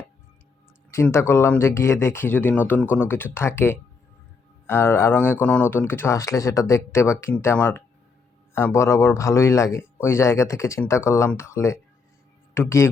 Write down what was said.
চিন্তা করলাম যে গিয়ে দেখি যদি নতুন কোনো কিছু থাকে। আর আড়ংয়ে কোনো নতুন কিছু আসলে সেটা দেখতে বা কিনতে আমার বরাবর ভালোই লাগে। ওই জায়গা থেকে চিন্তা করলাম তাহলে একটু গিয়ে।